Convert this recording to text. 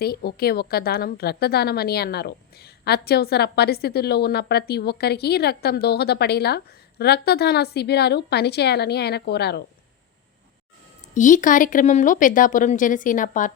ఒకే ఒక్క దానం రక్తదానం అని అన్నారు. అత్యవసర పరిస్థితుల్లో ఉన్న ప్రతి ఒక్కరికి రక్తం దోహదపడేలా రక్తదాన శిబిరాలు పనిచేయాలని ఆయన కోరారు. ఈ కార్యక్రమంలో పెద్దాపురం జనసేన పార్టీ.